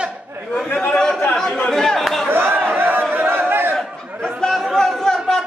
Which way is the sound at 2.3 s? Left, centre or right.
Right.